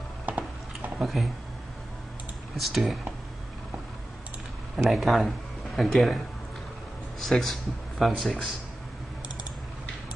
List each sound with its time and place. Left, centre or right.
0.3 s a sound: centre
0.9 s speech: centre
2.5 s speech: centre
4.7 s speech: centre
7.2 s speech: centre